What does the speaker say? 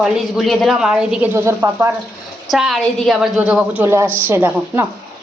Horlicks গুলিয়ে দিলাম। আর এইদিকে জোজোর পাপার চা, আর এইদিকে আবার জোজো বাবু চলে আসছে, দেখো না।